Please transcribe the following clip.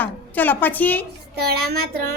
ચલો, પછી? તળાવમાં ત્રણ.